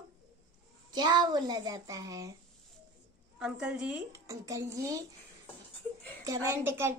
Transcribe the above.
क्या बोला जाता है? अंकल जी। अंकल जी कमेंट कर।